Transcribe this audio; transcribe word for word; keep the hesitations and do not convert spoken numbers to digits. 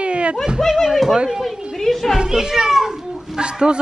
Ой, ой, ой, ой, ой, Гриша, Гриша. Что за